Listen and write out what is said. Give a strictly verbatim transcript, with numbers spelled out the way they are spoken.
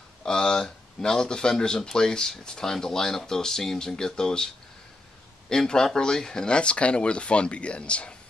Uh, now that the fender's in place, it's time to line up those seams and get those in properly, and that's kind of where the fun begins.